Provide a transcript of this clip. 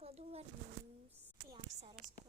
Кладу вернусь. Я все розкладу.